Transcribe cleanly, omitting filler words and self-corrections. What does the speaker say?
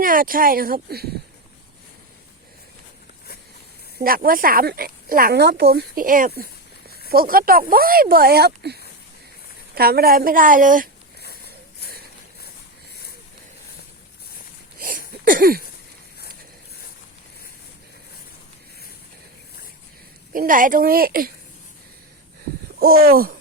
น่าใช่นะครับ ดักไว้สามหลังครับผมที่แอบ ฝนก็ตกบ่อยๆครับ ทำอะไรไม่ได้เลย เป็นไหนตรงนี้ โอ้